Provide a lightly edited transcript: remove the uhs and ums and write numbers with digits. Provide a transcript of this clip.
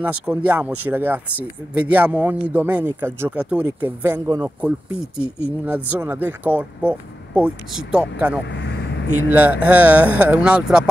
Nascondiamoci ragazzi, vediamo ogni domenica giocatori che vengono colpiti in una zona del corpo, poi si toccano un'altra